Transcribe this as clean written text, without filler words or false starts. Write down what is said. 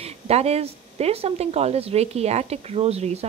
That is, there's something called as Reikiatic Rosary. So